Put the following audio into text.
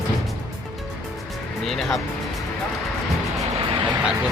นี้นะครับ ผมผ่าน